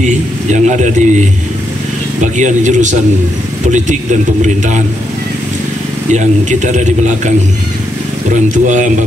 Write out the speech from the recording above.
Yang ada di bagian jurusan politik dan pemerintahan, yang kita ada di belakang orang tua.